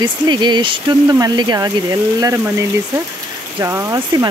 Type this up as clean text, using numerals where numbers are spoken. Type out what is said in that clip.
ಬಿಸಿಲಿಗೆ ಎಷ್ಟೊಂದು ಮಲ್ಲಿಗೆ ಆಗಿದೆ, ಎಲ್ಲರ ಮನೆಯಲ್ಲಿ ಸಹ ಜಾಸ್ತಿ.